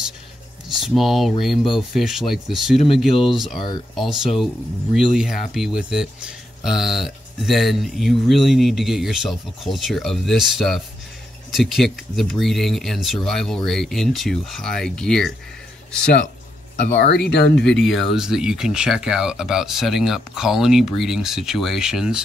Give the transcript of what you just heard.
Small rainbow fish like the pseudomugils are also really happy with it. Then you really need to get yourself a culture of this stuff to kick the breeding and survival rate into high gear. So, I've already done videos that you can check out about setting up colony breeding situations.